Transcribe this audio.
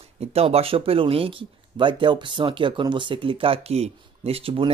Então, baixou pelo link, vai ter a opção aqui, ó, quando você clicar aqui neste boneco.